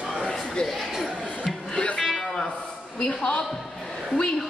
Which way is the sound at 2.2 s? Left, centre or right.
Centre.